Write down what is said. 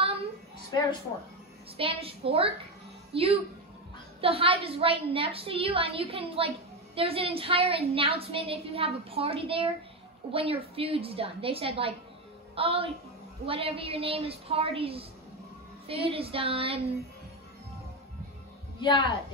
Spanish Fork. Spanish Fork. The hive is right next to you, and you can, like, there's an entire announcement if you have a party there when your food's done. They said, like, oh, whatever your name is, party's food is done. Yeah.